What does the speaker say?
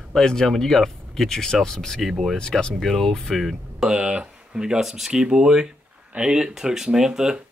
Ladies and gentlemen, you gotta get yourself some Skiboy. It's got some good old food. We got some Skiboy, ate it, took Samantha.